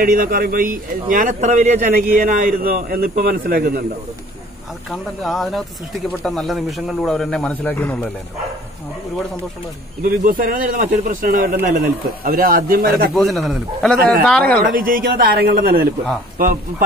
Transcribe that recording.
എന്നൊക്കെ പറയുമ്പോ ഈ ഞാൻ എത്ര വലിയ ജനകീയനായിരുന്നു എന്നിപ്പോ മനസ്സിലാക്കുന്നുണ്ടോ? അത് കണ്ടന്റ് അതിനകത്ത് സൃഷ്ടിക്കപ്പെട്ട നല്ല നിമിഷങ്ങളിലൂടെ അവരെന്നെ മനസ്സിലാക്കി എന്നുള്ളതല്ലേ അത് ഒരുപാട് സന്തോഷമുള്ള കാര്യം. ഇപ്പൊ ബിഗ് ബോസ് നേരിടുന്ന മറ്റൊരു പ്രശ്നമാണ് അവരുടെ നിലനിൽപ്പ്. അവർ ആദ്യം ബിഗ് ബോസിന്റെ നിലനിൽപ്പ് അല്ല, താരങ്ങളുടെ വിജയിക്കുന്ന താരങ്ങളുടെ നിലനിൽപ്പ്. ഇപ്പൊ.